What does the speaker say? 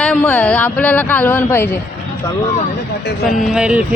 मग आपल्याला कालवण पाहिजे. पण वेल.